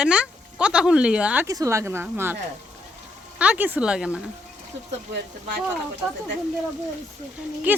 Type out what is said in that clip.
না কথা শুনলি আর কিছু লাগে না মার, আর কিছু লাগে না। চুপচাপ বয়ে রয়েছে, মা কথা কইতাছে। কি।